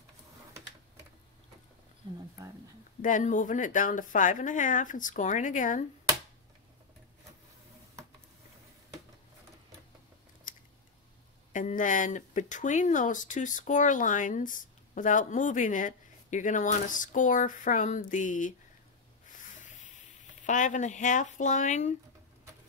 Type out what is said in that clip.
And then 5.5. Then moving it down to 5.5 and scoring again. And then between those two score lines, without moving it, you're going to want to score from the 5.5 line.